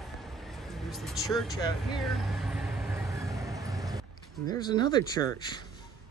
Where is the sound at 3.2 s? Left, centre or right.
Centre.